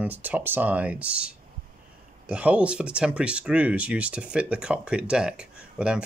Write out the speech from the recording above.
Topsides. The holes for the temporary screws used to fit the cockpit deck were then